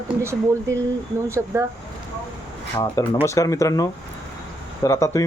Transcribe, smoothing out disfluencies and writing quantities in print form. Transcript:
तुमच्याशी बोलतील दोन शब्द. हां, तर नमस्कार मित्रांनो. तर आता तुम्ही